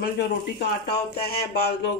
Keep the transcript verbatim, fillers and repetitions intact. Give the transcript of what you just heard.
जो रोटी का आटा होता है, बाज़ लोग।